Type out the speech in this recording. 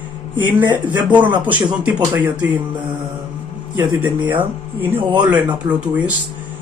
Δεν μπορώ να πω σχεδόν τίποτα για την ταινία. Είναι όλο ένα plot twist.